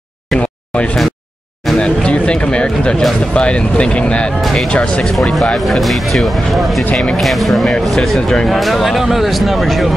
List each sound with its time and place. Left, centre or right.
0.4 s a sound: left
3.3 s speech: centre
4.4 s speech: centre